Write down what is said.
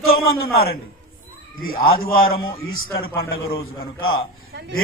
ఎంతో మంది ఉన్నారండి. ఇది ఆదివారము ఈస్టర్ పండగ రోజు కనుక.